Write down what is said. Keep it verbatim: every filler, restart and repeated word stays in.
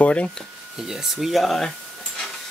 Recording? Yes, we are.